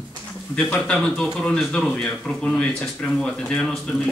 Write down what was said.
Департаменту охорони здоров'я пропонується спрямувати 90